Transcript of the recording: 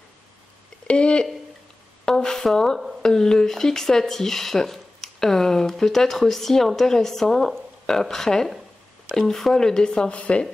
Et enfin, le fixatif peut être aussi intéressant après, une fois le dessin fait.